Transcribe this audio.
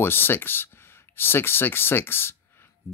Is 6. 666.